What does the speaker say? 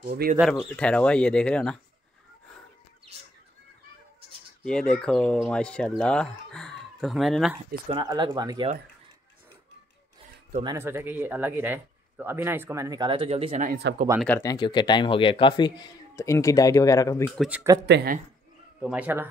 वो भी उधर ठहरा हुआ है, ये देख रहे हो ना, ये देखो माशाल्लाह। तो मैंने ना इसको ना अलग बंद किया हुआ है, तो मैंने सोचा कि ये अलग ही रहे। तो अभी ना इसको मैंने निकाला है, तो जल्दी से ना इन सबको बंद करते हैं क्योंकि टाइम हो गया काफ़ी। तो इनकी डाइट वगैरह का भी कुछ करते हैं। तो माशाल्लाह।